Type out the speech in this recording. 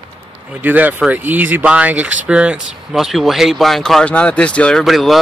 We do that for an easy buying experience. Most people hate buying cars. Not at this dealer. Everybody loves.